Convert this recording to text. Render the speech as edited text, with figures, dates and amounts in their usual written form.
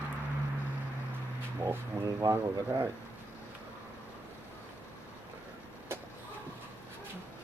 บอกมือวางก่อนก็ได้